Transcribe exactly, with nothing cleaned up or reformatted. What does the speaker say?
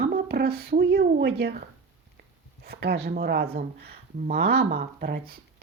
Мама прасує одяг. Скажемо разом: мама прац...